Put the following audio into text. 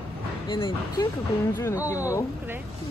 얘는 핑크 공주 느낌으로. 그래.